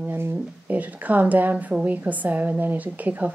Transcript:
And it would calm down for a week or so, and then it would kick off.